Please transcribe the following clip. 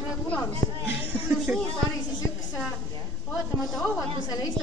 Praegu ulatust. Kui on suur kari, siis üks vaatamata ahvatlusele istub.